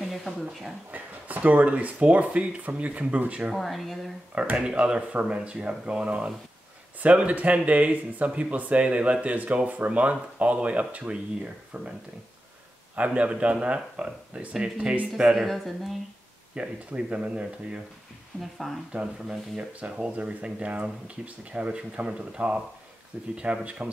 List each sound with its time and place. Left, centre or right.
0.2 s speech: centre
0.9 s speech: right
3.5 s speech: centre
4.6 s speech: centre; by 11.9 s right
12.9 s speech: right
15.3 s speech: centre
16.5 s speech: right
18.4 s speech: centre
18.9 s speech: centre